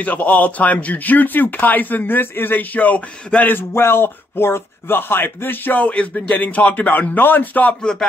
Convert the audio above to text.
Of all time, Jujutsu Kaisen. This is a show that is well worth the hype. This show has been getting talked about non-stop for the past